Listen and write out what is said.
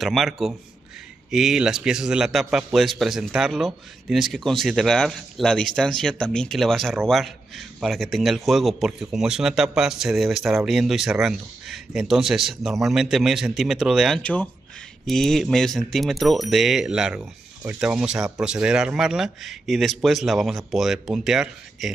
Contramarco y las piezas de la tapa puedes presentarlo. Tienes que considerar la distancia también que le vas a robar para que tenga el juego, porque como es una tapa se debe estar abriendo y cerrando. Entonces normalmente medio centímetro de ancho y medio centímetro de largo. Ahorita vamos a proceder a armarla y después la vamos a poder puntear.